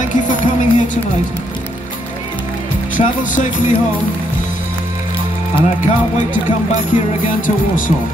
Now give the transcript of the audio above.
Thank you for coming here tonight. Travel safely home, and I can't wait to come back here again to Warsaw.